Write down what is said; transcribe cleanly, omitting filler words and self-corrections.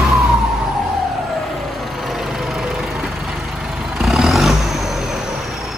(no speech)